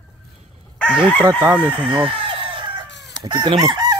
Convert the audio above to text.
Muy tratable el señor. Aquí tenemos.